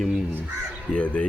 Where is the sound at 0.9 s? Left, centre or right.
Centre.